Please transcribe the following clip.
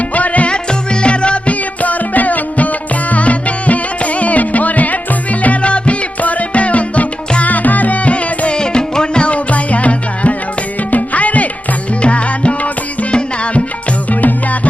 ওরে ডুবলে রবি পড়বে অন্ধকারে রে, ওরে ডুবিলে রবি পড়বে অন্ধকারে রে, ও নাও বাইয়া যায় রে। হায় রে আল্লাহ নবীজির নাম হইয়া।